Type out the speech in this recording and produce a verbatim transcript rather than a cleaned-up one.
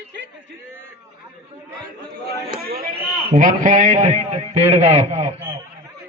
One point Pedgaon.